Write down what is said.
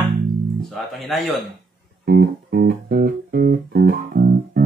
So atong hinayon.